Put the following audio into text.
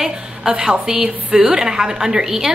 Of healthy food and I haven't undereaten.